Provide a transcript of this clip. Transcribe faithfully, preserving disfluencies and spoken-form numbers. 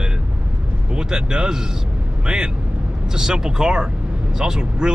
But what that does is, man, it's a simple car. It's also really